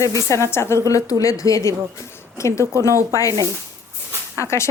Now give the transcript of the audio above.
বিছানার চাদরগুলো তুলে ধুয়ে দিব, কিন্তু কোনো উপায় নেই। আকাশে।